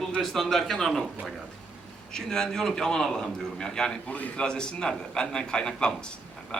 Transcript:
Bulgaristan derken Arnavutluğa geldik. Şimdi ben diyorum ki aman Allah'ım diyorum ya. Yani burada itiraz etsinler de benden kaynaklanmasın. Yani ben